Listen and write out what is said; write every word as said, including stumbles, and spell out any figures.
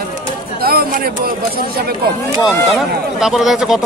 তাও মানে বছর হিসাবে কম। কম, তাই না? তারপরে দেখা যাচ্ছে কত।